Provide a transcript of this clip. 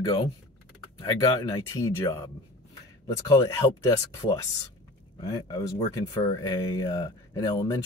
Ago, I got an IT job. Let's call it Help Desk Plus. Right? I was working for an elementary.